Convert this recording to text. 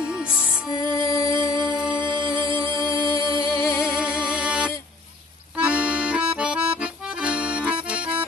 Se.